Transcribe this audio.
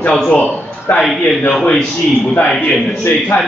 叫做带电的会吸引不带电的，所以看。